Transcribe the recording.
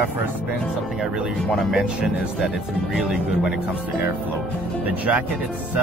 For a spin, something I really want to mention is that it's really good when it comes to airflow. The jacket itself.